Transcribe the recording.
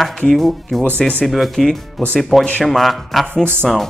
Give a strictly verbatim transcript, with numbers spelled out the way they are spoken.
Arquivo que você recebeu aqui, você pode chamar a função.